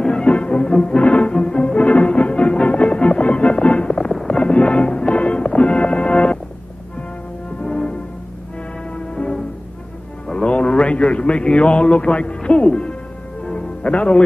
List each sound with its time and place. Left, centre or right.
0.0 s music: centre
7.6 s music: centre
8.9 s music: centre
10.2 s a sound: centre
13.5 s music: left